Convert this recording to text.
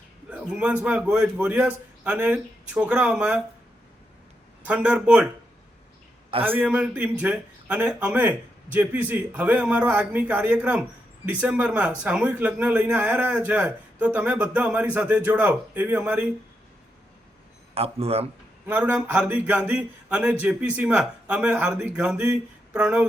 વુમન્સમાં ગોએજ warriors અને છોકરાઓમાં thunder bolt. આવી અમારી ટીમ છે અને અમે જેપીસી હવે અમારો આગામી કાર્યક્રમ ડિસેમ્બરમાં સામૂહિક લગ્ન લઈને આવ્યા રહ્યા છે, તો તમે બધા અમારી સાથે જોડાઓ એવી અમારી. આપનું નામ? મારું નામ હાર્દિક ગાંધી અને જેપીસીમાં અમે હાર્દિક ગાંધી, પ્રણવ.